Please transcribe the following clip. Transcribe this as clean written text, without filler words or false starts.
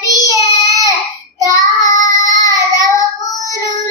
தவ.